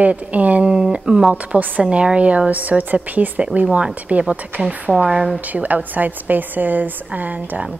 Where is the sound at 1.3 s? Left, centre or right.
Right.